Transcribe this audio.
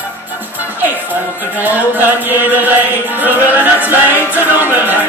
Ich vraog 't ouch aan jederein, veer wille 't weite, óngerein.